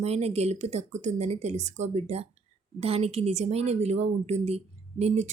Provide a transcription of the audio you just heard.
గెలుపు దక్కుతుందని తెలుసుకో బిడ్డా. దానికి నిజమైన విలువ ఉంటుంది. నిన్ను.